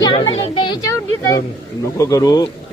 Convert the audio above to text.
आम्हाला एकदा याच्यावर दिसाय. नको करू.